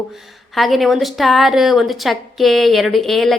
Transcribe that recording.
ಹಾಗೆಯೇ ಒಂದು ಸ್ಟಾರ್, ಒಂದು ಚಕ್ಕೆ, 2 ಏಲಕ್ಕಿ.